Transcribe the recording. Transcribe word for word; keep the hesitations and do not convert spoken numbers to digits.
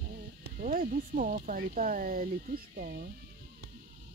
Ouais, doucement, enfin, elle est pas, elle les touche pas. Hein.